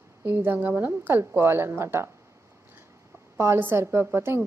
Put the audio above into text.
ఈ విధంగా మనం కలుపుకోవాలన్నమాట. పాలు సరిపోకపోతే.